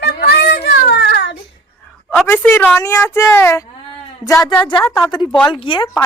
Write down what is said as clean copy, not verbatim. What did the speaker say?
ও বেশি রনি আছে, যা যা যা তাড়াতাড়ি বল গিয়ে।